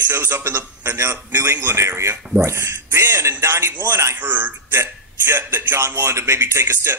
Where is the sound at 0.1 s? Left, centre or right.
Right.